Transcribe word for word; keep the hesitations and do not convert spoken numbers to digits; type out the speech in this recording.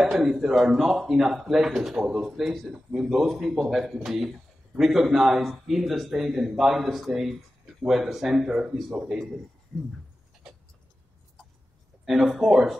Happen if there are not enough pledges for those places? Will those people have to be recognized in the state and by the state where the center is located? And of course,